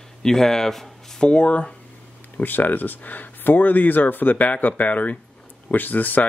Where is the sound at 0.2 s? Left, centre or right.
Centre.